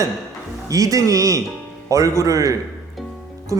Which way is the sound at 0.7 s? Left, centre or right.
Right.